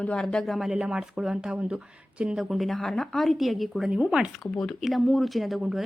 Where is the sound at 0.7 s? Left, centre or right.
Centre.